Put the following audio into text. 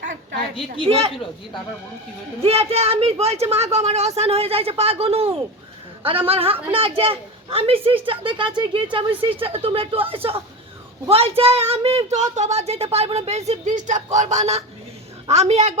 হ্যাঁ, দিয়ে কি হয়েছিল? দিয়ে তারপর বলুন কি হয়েছিল? দিয়েছে আমি বলছি মা গো আমার অসান হয়ে যাচ্ছে পা গুনু আর আমার হাত না যে আমি সিস্টারদের কাছে গিয়েছি, আমি সিস্টার তোমরা একটু এসো, বলছে আমি তো তোমার যেতে পারবো না, বেশি ডিস্টার্ব করবা না। আমি একবার।